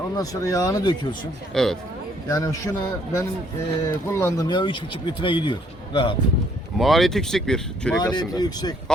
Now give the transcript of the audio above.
Ondan sonra yağını döküyorsun. Evet. Yani şuna benim kullandığım yağ 3,5 litre gidiyor. Rahat. Maliyeti yüksek bir çörek aslında. Maliyeti yüksek.